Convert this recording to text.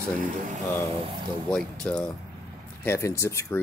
Of the white half-inch zip screw.